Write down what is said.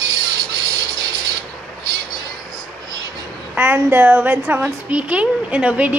And when someone's speaking in a video.